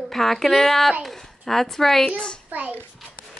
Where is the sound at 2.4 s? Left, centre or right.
Right.